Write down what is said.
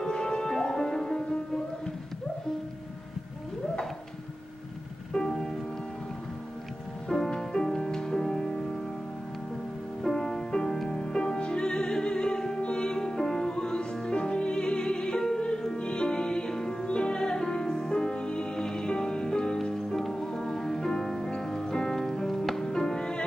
(no speech)